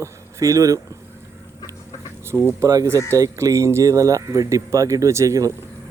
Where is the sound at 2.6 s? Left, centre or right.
Right.